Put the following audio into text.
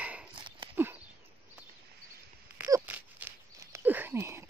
นี่